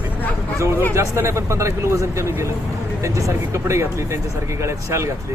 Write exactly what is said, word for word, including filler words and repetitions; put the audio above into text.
जवळजवळ जास्त नाही पण पंधरा किलो वजन कमी केलं. त्यांच्यासारखे कपडे घातले, त्यांच्यासारखी गळ्यात शाल घातली.